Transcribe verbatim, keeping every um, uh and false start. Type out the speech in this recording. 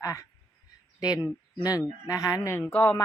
อ่ะ เด่นหนึ่งนะคะหนึ่งก็มา